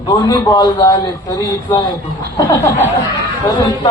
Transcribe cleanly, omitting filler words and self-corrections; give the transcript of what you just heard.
दोन्ही बॉल झाले तरी इथला नाही तू तरी.